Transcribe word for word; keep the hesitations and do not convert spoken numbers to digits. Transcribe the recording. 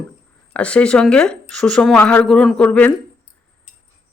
আর সেই সঙ্গে সুষম আহার গ্রহণ করবেন।